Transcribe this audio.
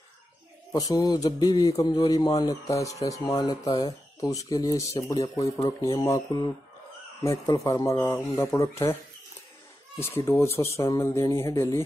पशु जब भी कमजोरी मान लेता है, स्ट्रेस मान लेता है, तो उसके लिए इससे बढ़िया कोई प्रोडक्ट नहीं है। माकुल मैकपल फार्मा का उम्दा प्रोडक्ट है। इसकी डोज 100 ml देनी है डेली।